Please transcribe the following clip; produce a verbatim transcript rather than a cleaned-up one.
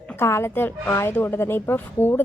കാലത്ത് ആയതുകൊണ്ട് തന്നെ ഇപ്പോൾ കൂടുതൽ.